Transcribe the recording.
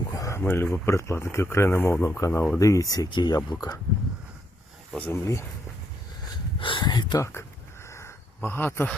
Ми любі передплатники україномовного каналу. Дивіться, які яблука по землі. І так, багато.